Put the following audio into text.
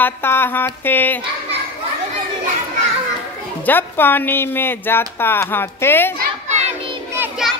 जाता हाथे, जब पानी में जाता हाथे।